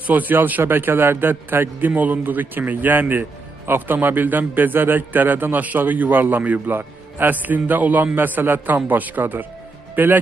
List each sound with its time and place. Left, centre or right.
0.0 s a man's voice: right